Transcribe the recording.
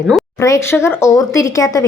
പ്രേക്ഷകർ ഓർത്തിരിക്കാത്ത.